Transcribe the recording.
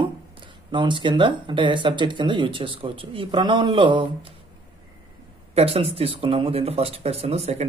Nouns కింద అంటే subject కింద యూజ్ చేసుకోవచ్చు. ఈ ప్రొనౌన్లో పర్సన్స్ తీసుకున్నాము. దీంట్లో first person, second.